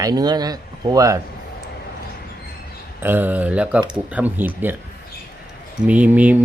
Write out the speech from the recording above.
ายเนื้อนะ เพราะว่า แล้วก็กุถ้ำหีบเนี่ย มี